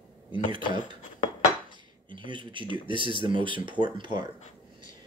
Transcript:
In your cup. And here's what you do. This is the most important part.